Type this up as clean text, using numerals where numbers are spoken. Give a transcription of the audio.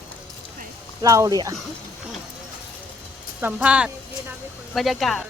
เราเนี่ย สัมภาษณ์ บรรยากาศ